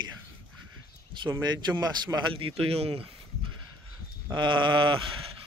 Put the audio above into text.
So medyo mas mahal dito yung